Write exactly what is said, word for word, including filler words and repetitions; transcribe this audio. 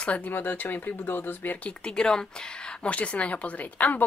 Posledný model, čo mi pribudol do zbierky k tigrom. Môžete si na ňo pozrieť unboxing.